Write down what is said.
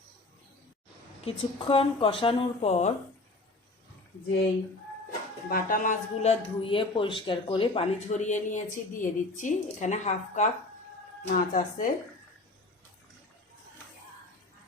কিছুক্ষণ কষানোর পর যেই বাটা মাছগুলো ধুয়ে পরিষ্কার করে পানি ঝরিয়ে নিয়েছি দিয়ে দিচ্ছি। এখানে হাফ কাপ মাছ আছে।